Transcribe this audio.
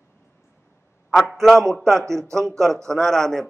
આટલા મોટા તીર્થંકર થનારાને.